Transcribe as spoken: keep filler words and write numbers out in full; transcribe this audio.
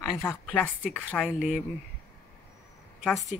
Einfach plastikfrei leben. Plastik.